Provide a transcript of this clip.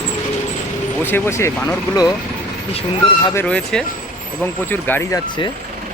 বসে বসে বানরগুলো কি সুন্দরভাবে রয়েছে এবং প্রচুর গাড়ি যাচ্ছে।